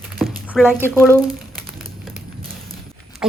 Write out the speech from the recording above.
ഫുള്ളാക്കിക്കോളൂ.